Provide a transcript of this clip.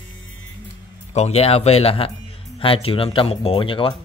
Còn dây AV là 2 triệu 500 một bộ nha các bác.